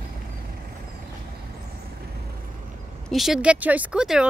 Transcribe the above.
You should get your scooter.